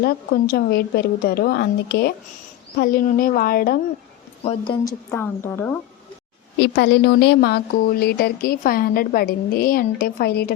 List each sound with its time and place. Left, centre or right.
0.0 s speech: left
4.4 s a woman's voice: centre
6.6 s speech: left